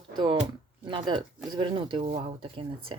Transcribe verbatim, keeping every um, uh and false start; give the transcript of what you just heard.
Тобто треба звернути увагу таки на це.